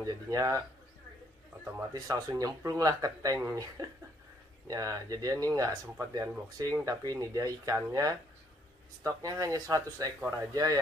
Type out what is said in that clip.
Jadinya otomatis langsung nyemplung lah ke tank. Ya, jadi ini nggak sempat di unboxing, tapi ini dia ikannya. Stoknya hanya 100 ekor aja ya.